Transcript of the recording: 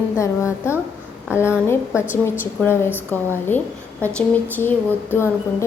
తర్వాత అలానే పచ్చిమిర్చి కూడా వేసుకోవాలి. పచ్చిమిర్చి వద్దు అనుకుంటే.